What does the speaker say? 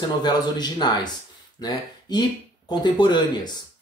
Ser novelas originais, né? E contemporâneas.